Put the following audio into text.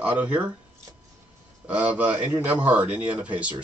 Auto here of Andrew Nembhard, Indiana Pacers.